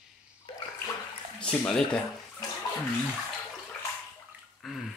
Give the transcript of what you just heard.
Simma lite.